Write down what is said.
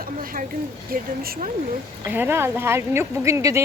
Ama her gün geri dönüş var mı? Herhalde her gün yok. Bugün.